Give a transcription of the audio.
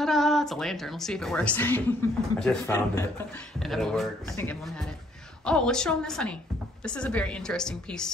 Ta-da! It's a lantern. We'll see if it works. I just found it. And it works. I think Evelyn had it. Oh, let's show them this, honey. This is a very interesting piece.